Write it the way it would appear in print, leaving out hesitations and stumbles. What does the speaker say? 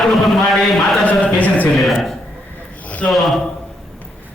Open ಮಾಡಿ ಮಾತಾಡ್ಸೋದು patience ಇರಲಿಲ್ಲ. So.